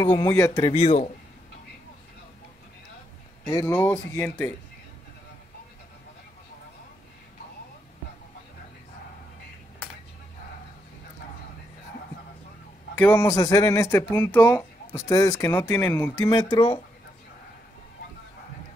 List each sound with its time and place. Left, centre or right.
0.0 s speech: centre; by 1.0 s left
3.4 s speech: centre
12.9 s speech: centre